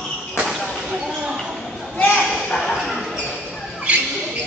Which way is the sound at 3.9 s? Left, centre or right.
Right.